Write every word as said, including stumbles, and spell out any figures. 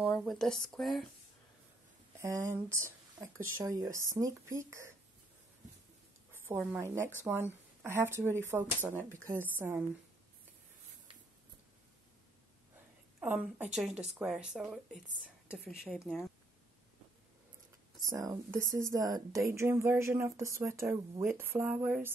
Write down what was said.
More with this square, and I could show you a sneak peek for my next one. I have to really focus on it because um, um, I changed the square, so it's different shape now. So this is the daydream version of the sweater with flowers.